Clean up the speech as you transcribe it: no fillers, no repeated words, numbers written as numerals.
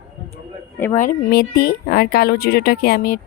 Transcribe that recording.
এবার মেথি আর কালো জিরেটাকে আমি।